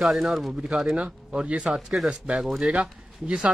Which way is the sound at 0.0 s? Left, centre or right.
Centre.